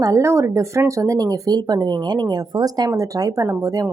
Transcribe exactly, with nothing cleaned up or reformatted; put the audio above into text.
நல்ல ஒரு டிஃப்ரென்ஸ் வந்து நீங்கள் ஃபீல் பண்ணுவீங்க. நீங்கள் ஃபர்ஸ்ட் டைம் வந்து ட்ரை பண்ணும்போதே.